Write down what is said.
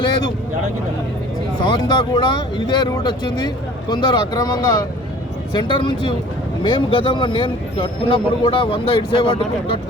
లేదు. సంవత్సరం కూడా ఇదే రూట్ వచ్చింది. కొందరు అక్రమంగా సెంటర్ నుంచి మేము గతంలో నేను కట్టుకున్నప్పుడు కూడా 100 ఇడిసే పట్టుకు.